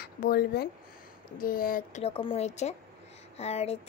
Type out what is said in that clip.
বলবেন যে কীরকম হয়েছে। আর।